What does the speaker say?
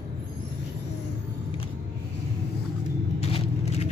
(no speech)